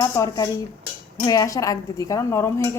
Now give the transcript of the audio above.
তরকারি হয়ে আসার আগ দিই, কারণ নরম হয়ে গেলে।